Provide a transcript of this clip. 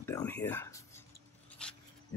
Down here.